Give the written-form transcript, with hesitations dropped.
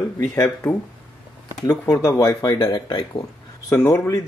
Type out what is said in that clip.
We have to look for the Wi-Fi Direct icon. So normally